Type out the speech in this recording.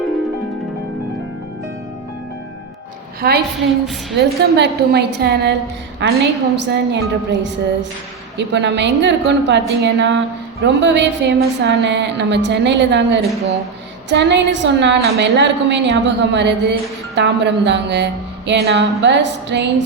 Hi friends, welcome back to my channel Annai Homes and Enterprises. இப்போ நம்ம எங்கே இருக்கோம்னு பார்த்தீங்கன்னா ரொம்பவே ஃபேமஸான நம்ம சென்னையில் தாங்க இருக்கோம். சென்னைன்னு சொன்னால் நம்ம எல்லாருக்குமே ஞாபகம் வர்றது தாம்பரம் தாங்க. ஏன்னா பஸ், ட்ரெயின்.